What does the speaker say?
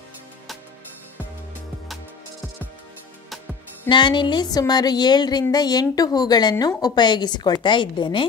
ನಾನಿಲ್ಲಿ ಸುಮಾರು 7ರಿಂದ 8 ಹೂಗಳನ್ನು ಉಪಯೋಗಿಸಿಕೊಳ್ತಾ ಇದ್ದೇನೆ.